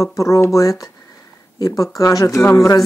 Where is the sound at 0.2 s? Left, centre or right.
Left.